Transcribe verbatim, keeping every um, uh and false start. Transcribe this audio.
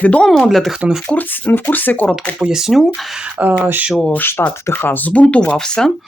Відомо для тих, хто не в курсі, не в курсі, коротко поясню, е, що штат Техас збунтувався.